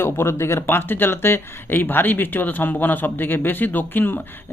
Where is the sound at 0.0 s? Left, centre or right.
Left.